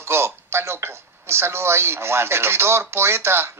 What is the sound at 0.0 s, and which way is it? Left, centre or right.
Speech, right.